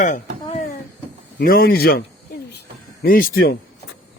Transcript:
Hayır. Ne oynayacaksın? Hiçbir şey. Ne istiyorsun?